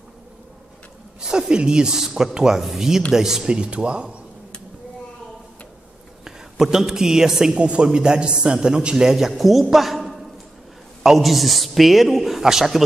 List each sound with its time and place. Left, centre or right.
1.2 s a man's voice: centre
6.2 s a woman's voice: centre
7.5 s a man's voice: right; by 12.8 s centre